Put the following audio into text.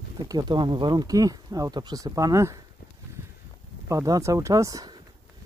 Takie oto mamy warunki. Auto przysypane. Pada cały czas.